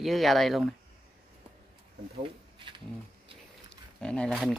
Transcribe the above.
Dưới ra đây luôn nè. Hình thú. Ừ. Cái này là hình.